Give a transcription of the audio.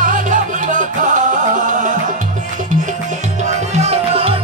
जब न था।